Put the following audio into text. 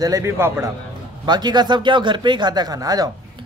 जलेबी फाफड़ा, बाकी का सब क्या घर पे ही खाता है खाना। आ जाओ।